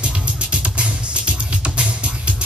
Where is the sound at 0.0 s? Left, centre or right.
Right.